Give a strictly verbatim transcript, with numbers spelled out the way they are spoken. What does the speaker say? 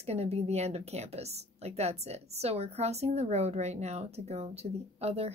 It's gonna be the end of campus. Like, that's it. So we're crossing the road right now to go to the other